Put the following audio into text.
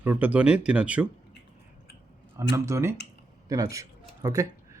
రొట్టెతోని తినచ్చు, అన్నంతోని తినచ్చు. ఓకే.